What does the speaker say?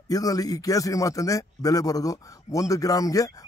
ಇದರಲ್ಲಿ ಈ ಕೇಸರಿ ಮಾತ್ರನೇ ಬೆಲೆ ಬರೋದು. 1 ಗ್ರಾಮ್ಗೆ.